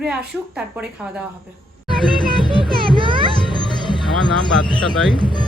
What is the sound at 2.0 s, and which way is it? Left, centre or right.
Music, centre.